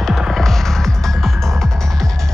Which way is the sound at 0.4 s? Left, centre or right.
Centre.